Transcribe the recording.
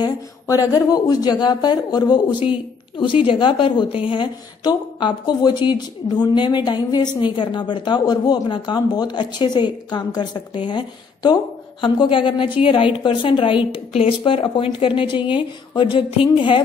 और अगर वो उस जगह पर और वो उसी जगह पर होते हैं तो आपको वो चीज ढूंढने में टाइम वेस्ट नहीं करना पड़ता और वो अपना काम बहुत अच्छे से काम कर सकते हैं। तो हमको क्या करना चाहिए, right person right place पर अपॉइंट करने चाहिए और जो थिंग है।